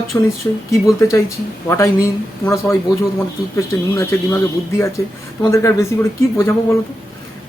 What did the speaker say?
পারছো নিশ্চয়ই কি বলতে চাইছি, what I mean. তোমরা সবাই বোঝো, তোমাদের টুথপেস্টে নুন আছে, দিমাগে বুদ্ধি আছে, তোমাদেরকে আর বেশি করে কি বোঝাবো বলো তো?